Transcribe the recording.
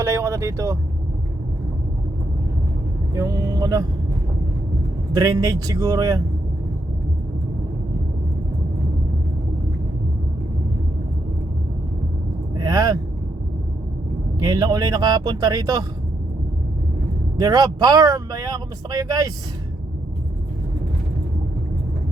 Pala yung ano dito. Yung ano, drainage siguro yan. Ayan. Ngayon lang uli nakapunta rito. The Rob Farm. Ayan, kumusta kayo guys?